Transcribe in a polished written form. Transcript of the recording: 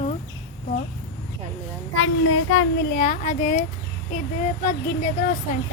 അപ്പോൾ കണ്ണ് കാണുന്നില്ല. അത് ഇത് പഗ്ഗിന്റെ ക്രോസാണ്.